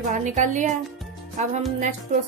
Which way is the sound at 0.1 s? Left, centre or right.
Centre.